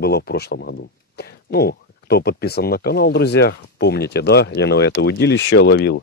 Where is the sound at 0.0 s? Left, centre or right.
Left.